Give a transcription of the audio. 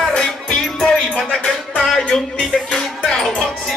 Ring Pipoy, matagal tayong di nakita. Huwag.